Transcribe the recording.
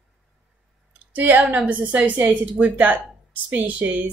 DL numbers associated with that species.